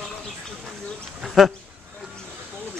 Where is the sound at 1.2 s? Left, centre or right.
Centre.